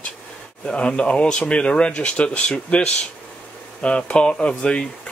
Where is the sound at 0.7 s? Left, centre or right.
Left.